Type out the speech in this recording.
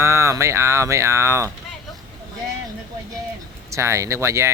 ไม่เอาไม่เอา แย่งนึกว่าแย่ง ใช่ นึกว่าแย่ง